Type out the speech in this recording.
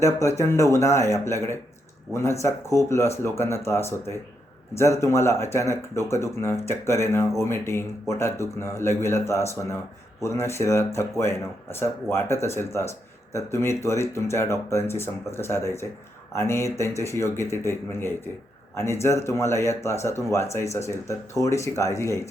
सध्या प्रचंड उन्हाळा आहे आपल्याकडे. उन्हाचा खूप लोकांना त्रास होतो आहे. जर तुम्हाला अचानक डोकं दुखणं, चक्कर येणं, वोमिटिंग, पोटात दुखणं, लघवीला त्रास होणं, पूर्ण शरीरात थकवा येणं असं वाटत असेल त्रास, तर तुम्ही त्वरित तुमच्या डॉक्टरांशी संपर्क साधायचे आणि त्यांच्याशी योग्य ती ट्रीटमेंट घ्यायची. आणि जर तुम्हाला या त्रासातून वाचायचं असेल तर थोडीशी काळजी घ्यायची.